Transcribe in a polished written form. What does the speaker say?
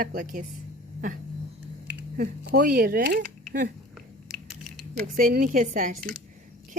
Bıçakla kes. Heh. Koy yere. Heh. Yoksa elini kesersin.